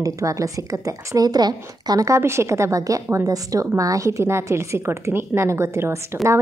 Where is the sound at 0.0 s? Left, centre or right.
Right.